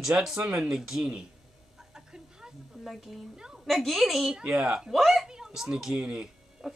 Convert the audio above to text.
Jetsam and Nagini. Nagini. Nagini? Yeah. What? It's Nagini.